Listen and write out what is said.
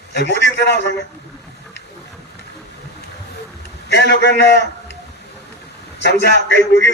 तर मोदींचं नाव सांगा. काही लोकांना समजा काही वेगळी.